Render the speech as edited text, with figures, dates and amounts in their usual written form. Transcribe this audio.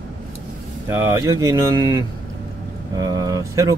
자, 여기는 새로.